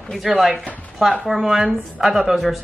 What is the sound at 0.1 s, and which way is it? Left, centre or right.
Speech, centre.